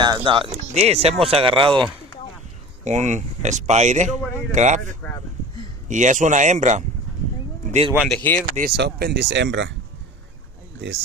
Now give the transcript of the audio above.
No, this hemos agarrado un spider crab y es una hembra. This one here, this open, this hembra. This.